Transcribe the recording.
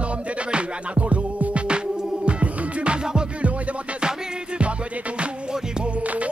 Homme, t'es devenu un alcoolo. Tu marches à reculons et devant tes amis, tu crois que t'es toujours au niveau.